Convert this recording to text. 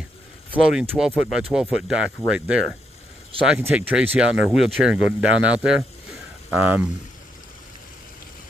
Floating 12 foot by 12 foot dock right there. So I can take Tracy out in her wheelchair and go down out there.